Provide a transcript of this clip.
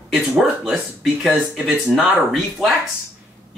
It's worthless because if it's not a reflex,